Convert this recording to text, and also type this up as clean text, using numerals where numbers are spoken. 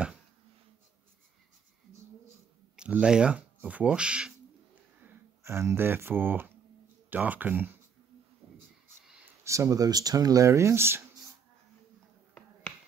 Layer of wash and therefore darken some of those tonal areas.